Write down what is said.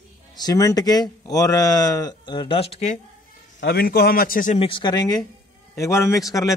Cement के और dust के। अब इनको हम अच्छे से मिक्स करेंगे। एक बार मिक्स कर लेते।